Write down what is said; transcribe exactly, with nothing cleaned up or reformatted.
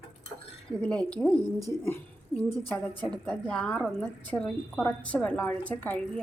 ഇതിലേക്ക് ഇഞ്ചി ഇഞ്ചി ചതച്ചെടുത്ത ജാറൊന്ന് ചെറിയ കുറച്ച് വെള്ളം ഒഴിച്ച് കഴുകി.